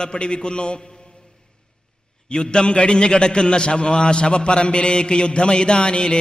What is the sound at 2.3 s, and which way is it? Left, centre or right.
A man's voice, left.